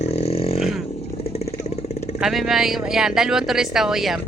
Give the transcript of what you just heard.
Kami may, yan, dalawang turista ho yan.